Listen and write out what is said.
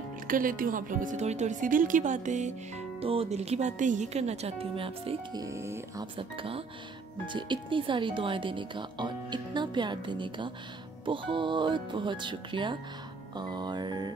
कर लेती हूँ आप लोगों से थोड़ी थोड़ी सी दिल की बातें। तो दिल की बातें ये करना चाहती हूँ मैं आपसे कि आप सबका मुझे इतनी सारी दुआएं देने का और इतना प्यार देने का बहुत बहुत शुक्रिया। और।